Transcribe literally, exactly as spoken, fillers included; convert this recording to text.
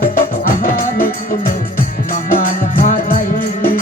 আহারে কুলো মহান হারাই।